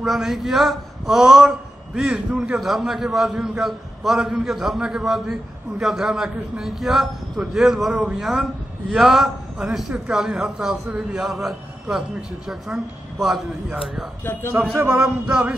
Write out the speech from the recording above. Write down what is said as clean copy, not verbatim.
पूरा नहीं किया और 20 जून के धरना के बाद भी उनका, 12 जून के धरना के बाद भी उनका ध्यान आकृष्ट नहीं किया, तो जेल भरो अभियान या अनिश्चितकालीन हड़ताल से भी बिहार राज्य प्राथमिक शिक्षक संघ बाज नहीं आएगा। सबसे बड़ा मुद्दा अभी।